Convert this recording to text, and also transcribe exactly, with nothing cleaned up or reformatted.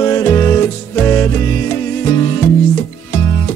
Eres feliz.